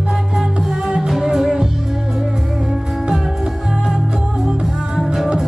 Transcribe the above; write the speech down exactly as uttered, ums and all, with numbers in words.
Badan dhewe bali metu karo.